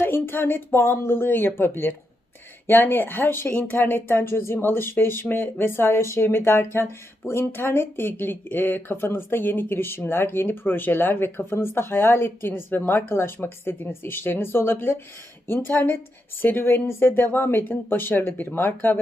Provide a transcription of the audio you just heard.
İnternet bağımlılığı yapabilir. Yani her şey internetten çözeyim, alışveriş mi vesaire şey mi derken bu internetle ilgili kafanızda yeni girişimler, yeni projeler ve kafanızda hayal ettiğiniz ve markalaşmak istediğiniz işleriniz olabilir. İnternet serüveninize devam edin. Başarılı bir marka ve